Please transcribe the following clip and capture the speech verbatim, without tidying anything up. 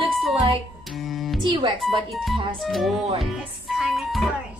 Looks like T-Rex, but it has horns. It's Carnotaurus.